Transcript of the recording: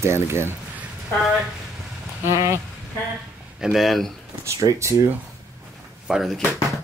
Stand again. And then straight to Fighter the Kid.